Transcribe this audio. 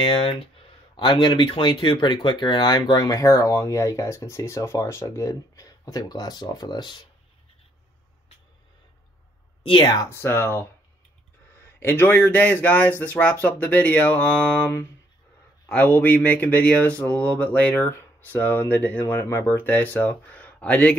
And I'm going to be 22 pretty quicker, and I'm growing my hair along. Yeah, you guys can see so far, so good. I'll take my glasses off for this. Yeah, so enjoy your days, guys. This wraps up the video. I will be making videos a little bit later, so in my birthday. So I did.